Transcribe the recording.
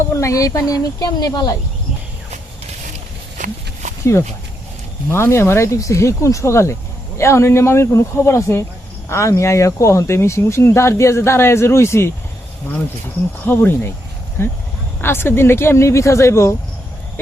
খবর নাই, এই পানি আমি কেমনে পালাই? কি ব্যাপার, মামি আমার আইতে গেছে হে কোন সকালে, এখন এনে মামির কোনো খবর আছে? আমি আইয়া কখন তো মিশিং মুশিং দাঁড় দিয়া যে দাঁড়ায় যে রইছি, মামি তো কোনো খবরই নাই। হ্যাঁ, আজকের দিনটা কি এমনি বিথা যাইবো?